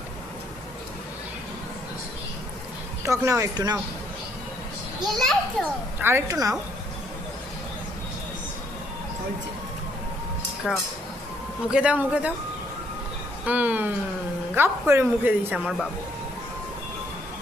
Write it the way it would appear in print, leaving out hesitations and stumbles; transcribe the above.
টক নাও, একটু নাও, আর একটু নাও, খাও, মুখে দাও, মুখে দাও। গাপ করে মুখে দিয়েছে আমার বাবু।